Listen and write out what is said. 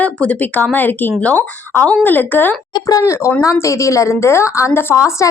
புதுப்பிக்காமல் இருக்கீங்களோ அவங்களுக்கு ஏப்ரல் 1ஆம் தேதியிலிருந்து அந்த ஃபாஸ்டேக்.